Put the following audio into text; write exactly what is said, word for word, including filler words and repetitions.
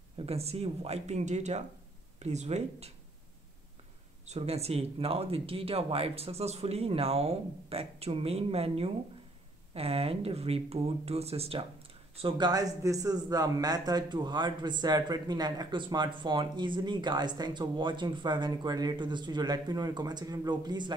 You can see wiping data. Please wait. So you can see it now the data wiped successfully. Now back to main menu and reboot to system. So guys, this is the method to hard reset Redmi nine Active smartphone easily. Guys, thanks for watching. If you have any query related to this video, let me know in the comment section below. Please like.